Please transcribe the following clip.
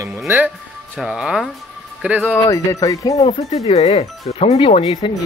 때문에. 자, 그래서 이제 저희 킹몽 스튜디오에 그 경비원이 생기.